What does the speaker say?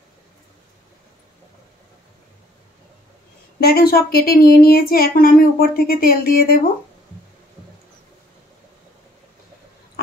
দেখেন সব কেটে নিয়ে নিয়েছি। এখন আমি উপর থেকে তেল দিয়ে দেব।